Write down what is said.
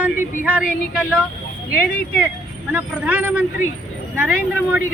బీహార్ ఎన్నికల్లో ఏదైతే మన ప్రధానమంత్రి నరేంద్ర మోడీ.